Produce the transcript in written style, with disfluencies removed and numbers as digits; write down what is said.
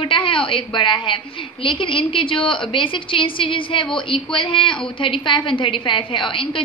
छोटा है और एक बड़ा है, लेकिन इनके जो basic chain stretches है वो इक्वल हैं, वो 35 एंड 35 है और इनका।